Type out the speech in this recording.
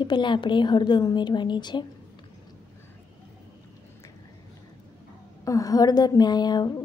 પહેલાં આપણે હળદર ઉમેરવાની છે. હળદર મેં અહીંયા